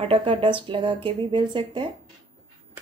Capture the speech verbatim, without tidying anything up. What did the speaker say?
आटा का डस्ट लगा के भी बेल सकते हैं।